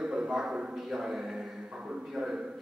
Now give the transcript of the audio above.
Va a colpire.